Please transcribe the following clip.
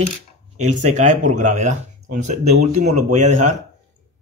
Él se cae por gravedad. Entonces, de último los voy a dejar.